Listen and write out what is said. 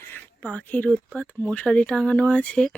পাখির উৎপাত, মশারি টাঙানো আছে।